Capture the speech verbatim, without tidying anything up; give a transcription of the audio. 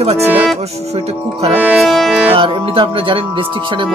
পারছি না, ওর শরীরটা খুব খারাপ। আর এমনিতে আপনারা জানেন রেস্ট্রিকশনের।